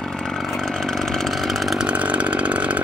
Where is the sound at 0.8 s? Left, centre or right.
Centre.